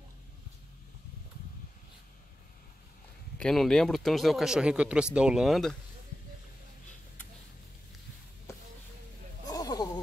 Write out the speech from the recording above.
Quem não lembra, o Thanos é o cachorrinho que eu trouxe da Holanda.